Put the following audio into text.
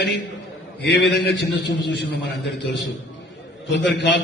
కానీ ఏ విధంగా చిన్న చూపు చూసిందో మన అందరికీ తెలుసు. కొందరు.